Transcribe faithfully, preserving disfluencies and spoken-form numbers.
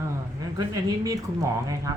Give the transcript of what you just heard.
อนั่นก็อันนี้มีดคุณหมอไงครับ